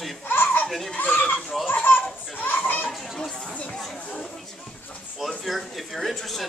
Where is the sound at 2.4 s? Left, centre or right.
Left.